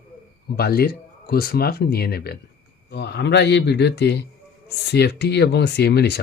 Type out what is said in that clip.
বালির কুচমাপ নিয়ে নেবেন। তো আমরা এই ভিডিওতে সিএফটি এবং সিএমের হিসাব।